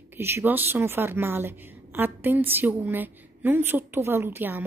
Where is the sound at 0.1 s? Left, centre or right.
Right.